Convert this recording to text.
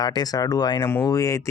దాటేశాడు ఆయన మూవీ అయితే.